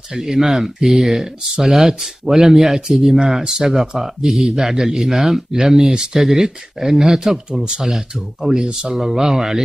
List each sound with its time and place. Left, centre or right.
0.1 s speech: centre
7.5 s speech: centre
7.8 s speech: centre